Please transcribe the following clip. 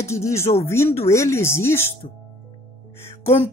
Diz: ouvindo eles isto,